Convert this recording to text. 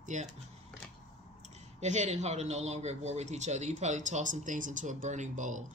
Yeah. Your head and heart are no longer at war with each other. You probably toss some things into a burning bowl.